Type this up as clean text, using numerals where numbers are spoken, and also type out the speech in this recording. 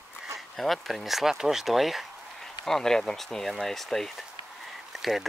Вот принесла тоже двоих. Вон рядом с ней она и стоит. Такая.